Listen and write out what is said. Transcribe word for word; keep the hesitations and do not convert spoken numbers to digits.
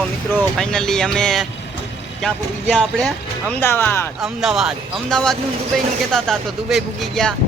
મિત્રો, ફાઇનલી અમે ક્યાં પૂગી ગયા આપણે? અમદાવાદ. અમદાવાદ. અમદાવાદનું દુબઈનું કહેતા હતા તો દુબઈ પૂગી ગયા.